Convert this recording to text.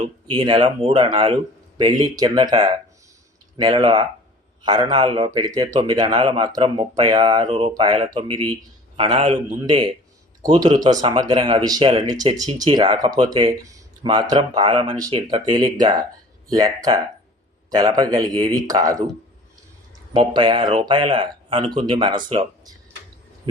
ఈ నెల 3 అణాలు వెళ్ళి కిందట నెలలో అరణాల్లో పెడితే 9 అణాలు మాత్రం 36 రూపాయల 9 అణాలు. ముందే కూతురుతో సమగ్రంగా విషయాలన్నీ చర్చించి రాకపోతే మాత్రం పాల మనిషి ఇంత తేలిగ్గా లెక్క తెలపగలిగేది కాదు. 36 రూపాయల అనుకుంది మనసులో.